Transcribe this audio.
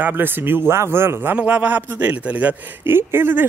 WS1000 lavando, lá no lava rápido dele, tá ligado? E ele